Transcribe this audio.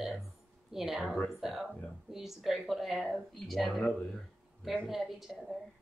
You know, so we're just grateful to have each other. Another, yeah. Grateful to have each other.